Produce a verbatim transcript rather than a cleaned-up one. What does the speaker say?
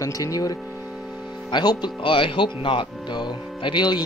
Continued. I hope, I hope not though. I really